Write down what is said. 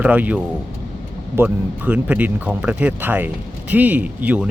เราอยู่ บนผืนแผ่นดินของประเทศไทยที่อยู่